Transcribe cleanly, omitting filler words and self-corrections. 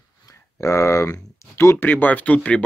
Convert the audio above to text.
Тут прибавь, тут прибавь.